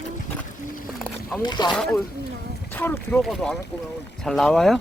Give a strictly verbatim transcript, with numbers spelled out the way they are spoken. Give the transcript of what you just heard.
아무것도 안 하고 차로 들어가도 안 할 거면. 잘 나와요?